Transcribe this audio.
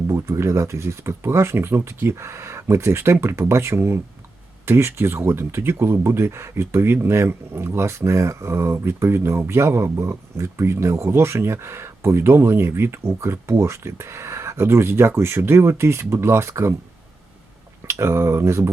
Будуть виглядати зі спецпогашенням. Знов таки ми цей штемпель побачимо трішки згодом, тоді, коли буде відповідне, власне, відповідна об'ява або відповідне оголошення, повідомлення від Укрпошти. Друзі, дякую, що дивитесь. Будь ласка, не забувайте.